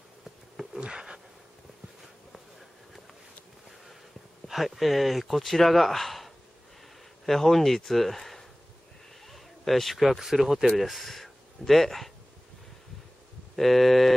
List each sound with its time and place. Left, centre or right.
0.7 s a sound: centre
4.5 s speech: centre
13.6 s speech: centre